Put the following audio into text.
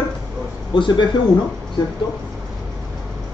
OSPF 1, ¿cierto?